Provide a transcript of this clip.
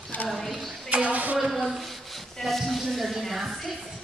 They also are the ones that teach them their gymnastics.